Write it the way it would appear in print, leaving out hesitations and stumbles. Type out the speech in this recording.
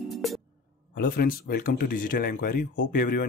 Hello friends, welcome to Digital Enquiry. Hope everyone